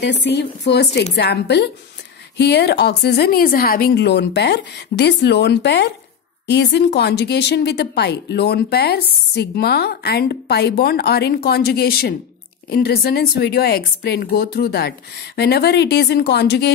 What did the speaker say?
Let us see first example. Here oxygen is having lone pair. This lone pair is in conjugation with a pi. Lone pair, sigma and pi bond are in conjugation. In resonance video I explained, go through that. Whenever it is in conjugation,